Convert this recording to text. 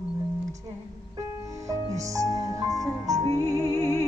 You said often dream.